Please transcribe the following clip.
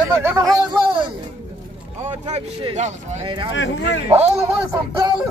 In the right lane. All type of shit. Dallas, right? Hey, all the way from Dallas.